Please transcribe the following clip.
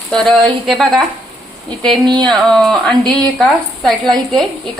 तर इथे बघा, इथे मी अंडी एका साईडला इथे एका.